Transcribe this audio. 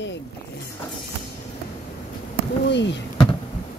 Uy.